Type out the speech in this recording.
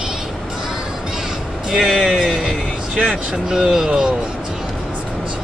Yay, Jacksonville!